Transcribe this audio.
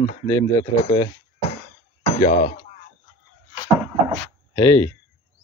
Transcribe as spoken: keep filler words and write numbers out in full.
Neben der Treppe. Ja. Hey.